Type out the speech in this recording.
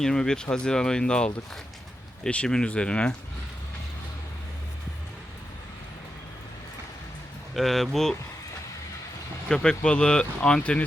21 Haziran ayında aldık. Eşimin üzerine. Bu köpek balığı anteni.